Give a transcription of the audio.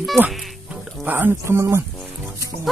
Wah, ada apaan itu teman-teman?